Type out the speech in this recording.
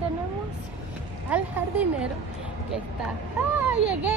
Tenemos al jardinero que está. ¡Ah, llegué!